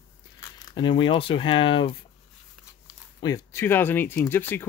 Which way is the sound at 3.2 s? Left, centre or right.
Centre.